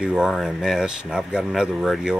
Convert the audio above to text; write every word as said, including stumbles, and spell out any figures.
R M S, and I've got another radio.